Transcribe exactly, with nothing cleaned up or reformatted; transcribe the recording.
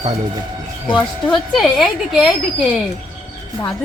কষ্ট হচ্ছে। এইদিকে এইদিকে দাদু।